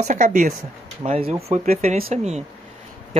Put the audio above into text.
Nossa cabeça, mas eu foi preferência minha.